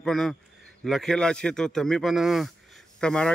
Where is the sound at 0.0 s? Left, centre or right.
Centre.